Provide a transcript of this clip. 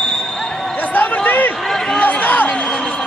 ¡Ya está, Martí! ¡Ya está!